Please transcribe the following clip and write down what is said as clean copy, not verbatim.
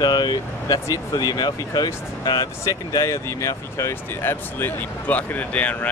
So that's it for the Amalfi Coast. The second day of the Amalfi Coast, it absolutely bucketed down rain.